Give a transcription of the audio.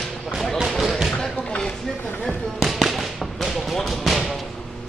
Está como de 7 metros. No, como otro, no.